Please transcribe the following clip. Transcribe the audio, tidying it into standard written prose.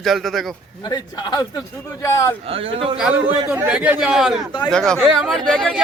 জালটা দেখো। আরে জাল তো শুধু জাল, এ তো কালুর মতন ব্যাগে জাল। দেখো। এ আমার ব্যাগে।